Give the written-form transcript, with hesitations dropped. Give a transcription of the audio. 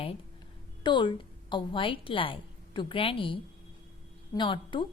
Told a white lie to Granny not to.